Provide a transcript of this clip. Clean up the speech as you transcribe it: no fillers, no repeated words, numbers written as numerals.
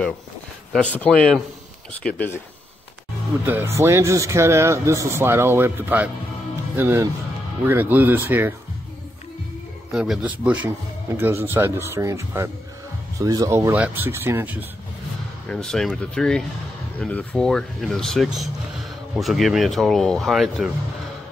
So that's the plan. Let's get busy. With the flanges cut out, this will slide all the way up the pipe. And then we're going to glue this here. And I've got this bushing that goes inside this 3-inch pipe. So these will overlap 16 inches. And the same with the 3, into the 4, into the 6, which will give me a total height of